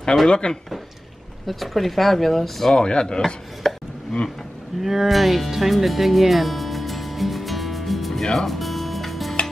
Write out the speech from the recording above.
How are we looking? Looks pretty fabulous. Oh, yeah, it does. All right, time to dig in. Yeah.